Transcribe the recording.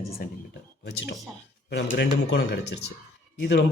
Centimetre வச்சுட்டோம். இப்போ நமக்கு ரெண்டு முக்கோணம் கிடச்சிருச்சு. இது ரொம்ப.